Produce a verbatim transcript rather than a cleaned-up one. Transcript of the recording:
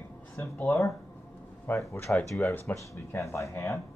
Simpler, right? We'll try to do as much as we can by hand.